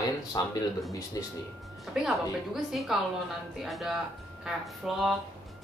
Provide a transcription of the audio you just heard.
Sambil berbisnis nih. Tapi nggak apa-apa juga sih kalau nanti ada kayak vlog.